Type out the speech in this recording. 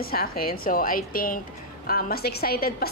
Sa akin. So, I think mas excited pa.